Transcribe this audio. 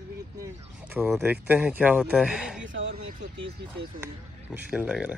तो देखते हैं क्या होता है। 20 ओवर में 130 भी चेस हो गया, मुश्किल लग रहा है।